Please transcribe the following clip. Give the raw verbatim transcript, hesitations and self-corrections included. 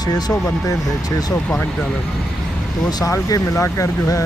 छः सौ बनते थे, छः सौ पाँच डॉलर। तो वो साल के मिलाकर जो है।